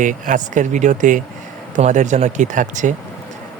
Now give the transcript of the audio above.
আজকের ভিডিওতে তোমাদের জন্য কি থাকছে।